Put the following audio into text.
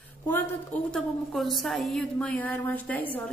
Quando o tampão mucoso saiu de manhã, eram umas 10 horas.